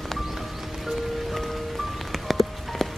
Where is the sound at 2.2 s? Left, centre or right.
Centre.